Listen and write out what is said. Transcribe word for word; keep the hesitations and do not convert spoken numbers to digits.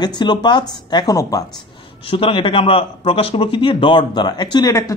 ছিল পাঁচ, এখনো পাঁচ। সুতরাং এটাকে আমরা প্রকাশ করবো কি দিয়ে? ডট দ্বারা। অ্যাকচুয়ালি এটা একটা।